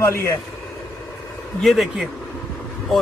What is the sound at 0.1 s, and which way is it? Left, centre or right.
Speech, left.